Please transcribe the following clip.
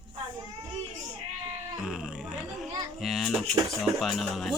Yan. Yan ang pusa kung paano mga.